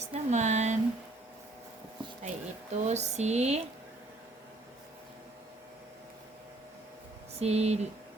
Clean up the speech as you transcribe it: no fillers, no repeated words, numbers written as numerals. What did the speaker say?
Naman ay ito si